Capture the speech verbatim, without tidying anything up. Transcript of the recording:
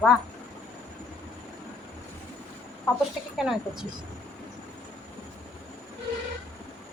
বাবা, পাপোশটাকে কেন এ করছিস?